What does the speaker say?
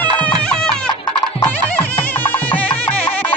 (no speech)